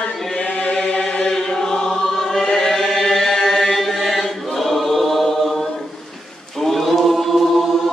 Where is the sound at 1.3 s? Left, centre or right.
Centre.